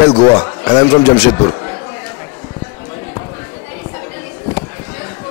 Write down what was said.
Goa, and I'm from Jamshedpur.